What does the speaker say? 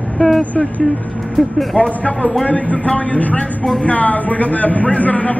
That's so cute. Well, it's a couple of Worthington Towing and Transport cars. We've got the president of